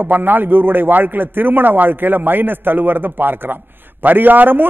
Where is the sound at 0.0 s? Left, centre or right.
Right.